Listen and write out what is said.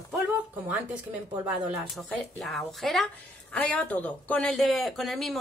Polvos, como antes que me he empolvado la ojera, ahora ya va todo con el mismo.